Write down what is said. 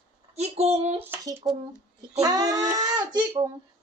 จี้กุง ขี้กุงขี้กุง อ้าวจี้ กุง